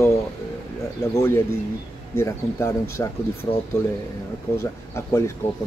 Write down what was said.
La voglia di raccontare un sacco di frottole, a quale scopo?